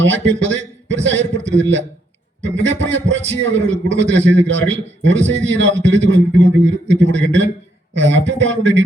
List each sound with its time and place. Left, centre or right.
0.0 s a man's voice: right